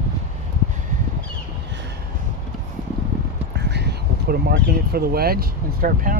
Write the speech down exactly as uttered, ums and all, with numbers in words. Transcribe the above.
We'll put a mark in it for the wedge and start pounding.